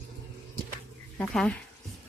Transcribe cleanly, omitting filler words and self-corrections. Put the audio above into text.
นะคะ